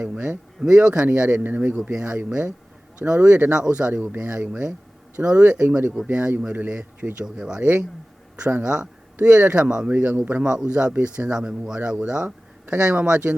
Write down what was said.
ယူမယ်။အမေ့လျော့ခံနေရတဲ့နယ်နိမိတ်ကိုပြန်ရယူမယ်။ကျွန်တော်တို့ရဲ့ဓနဥစ္စာတွေကိုပြန်ရယူမယ်။ကျွန်တော်တို့ရဲ့အိပ်မက်တွေကိုပြန်ရယူမယ်လို့လည်းကြွေးကြော်ခဲ့ပါတယ်။ထရန့်ကသူ့ရဲ့လက်ထက်မှာအမေရိကန်ကိုပထမဦးစားပေးစဉ်းစားမယ့်မူဝါဒကိုသာခိုင်ခိုင်မာမာကျင့်